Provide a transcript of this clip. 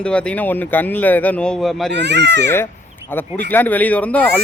வந்து பார்த்தீங்கன்னா ஒன்று கண்ணில் ஏதோ நோவு மாதிரி வந்துருந்துச்சு. அதை பிடிக்கலான்னு வெளியே திறந்தா.